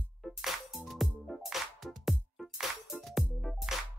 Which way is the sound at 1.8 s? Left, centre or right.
Centre.